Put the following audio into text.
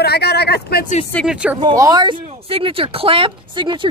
I got Spencer's signature bars, signature clamp, signature.